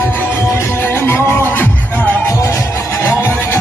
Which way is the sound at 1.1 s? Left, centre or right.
Left.